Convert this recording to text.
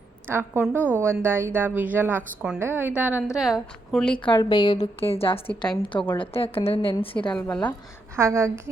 ಹಾಕ್ಕೊಂಡು ಒಂದು 5-6 ವಿಷಲ್ ಹಾಕ್ಸ್ಕೊಂಡೆ. 5-6 ಅಂದರೆ ಹುರುಳಿಕಾಳು ಬೇಯೋದಕ್ಕೆ ಜಾಸ್ತಿ ಟೈಮ್ ತೊಗೊಳುತ್ತೆ, ಯಾಕಂದರೆ ನೆನೆಸಿರಲ್ವಲ್ಲ, ಹಾಗಾಗಿ.